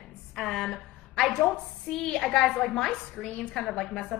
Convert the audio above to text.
I don't see, guys, like my screen's kind of like messed up.